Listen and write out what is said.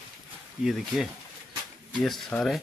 ये देखिए, ये सारे।